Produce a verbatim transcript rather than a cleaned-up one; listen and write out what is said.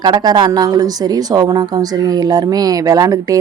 கடைக்கார அண்ணாங்களும் சரி, சோபனாக்காவும் சரி, எல்லாருமே விளாண்டுக்கிட்டே.